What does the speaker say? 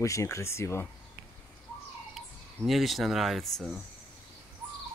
Очень красиво. Мне лично нравится.